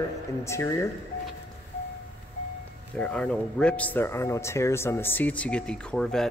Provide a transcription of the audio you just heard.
Interior. There are no rips, there are no tears on the seats. You get the Corvette